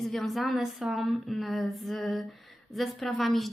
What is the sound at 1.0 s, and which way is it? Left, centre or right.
A woman's voice, centre.